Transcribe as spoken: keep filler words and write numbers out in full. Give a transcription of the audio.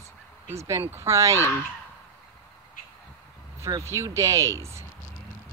Who's been crying for a few days.